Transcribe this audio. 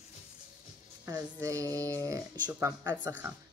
אז שוב פעם, הצלחה.